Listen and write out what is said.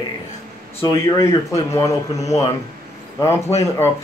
So you're playing one, open one. Now I'm playing up.